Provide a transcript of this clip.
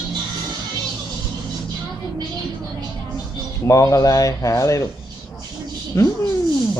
มองอะไรหาอะไรลูก